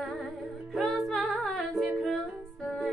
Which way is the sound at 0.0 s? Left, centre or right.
Centre.